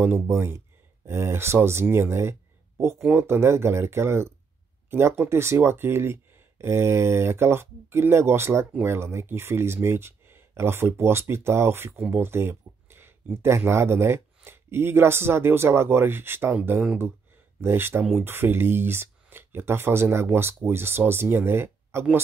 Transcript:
Banho sozinha, né? Por conta, né, galera, que não aconteceu aquele negócio lá com ela, né? Que infelizmente ela foi pro hospital, ficou um bom tempo internada, né? E graças a Deus ela agora está andando, né? Está muito feliz, já está fazendo algumas coisas sozinha, né? Algumas